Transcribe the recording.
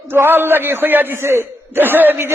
দোয়ার লাগি কইয়া দিছে, দেশে বিদেশে।